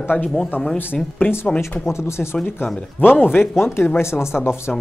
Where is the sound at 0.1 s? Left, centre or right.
Left.